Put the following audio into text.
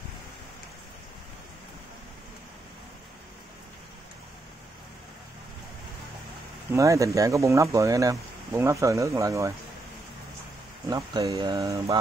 Máy tình trạng có bung nắp rồi anh em, bung nắp sôi nước lại rồi. Nắp thì.